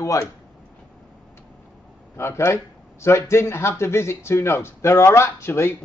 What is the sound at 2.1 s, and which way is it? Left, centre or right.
Speech, left.